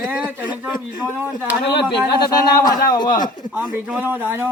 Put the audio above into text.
તમે તો બીજોનો દાડો ભેગા થતા ના પાછા હવે. આ બીજોનો દાડો.